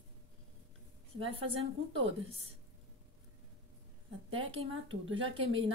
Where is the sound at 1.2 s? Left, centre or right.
Centre.